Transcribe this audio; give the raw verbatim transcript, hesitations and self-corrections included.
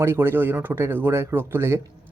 করেছে, ওই জন্য ঠোঁটের গোড়ায় একটু রক্ত লেগে।